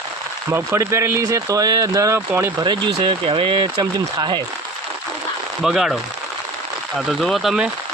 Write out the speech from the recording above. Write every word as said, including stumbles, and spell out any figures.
મગફળી પહેરેલી છે તો એ અંદર પાણી ભરાઈ ગયું છે કે હવે ચમચમ થાય બગાડો. આ તો જુઓ તમે.